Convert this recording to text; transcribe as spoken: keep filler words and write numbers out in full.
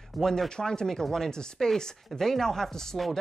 When they're trying to make a run into space, they now have to slow down.